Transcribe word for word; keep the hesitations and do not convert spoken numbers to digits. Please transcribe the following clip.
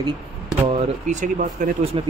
और पीछे की बात करें तो इसमें।